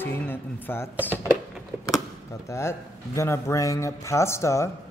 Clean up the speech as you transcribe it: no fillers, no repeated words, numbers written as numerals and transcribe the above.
And fat. Got that. I'm gonna bring pasta.